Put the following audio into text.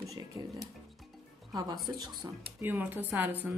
Bu şəkildə havası çıxsın. Yumurta sarısını.